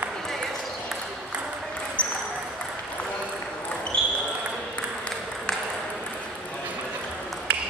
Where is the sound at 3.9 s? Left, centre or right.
Left.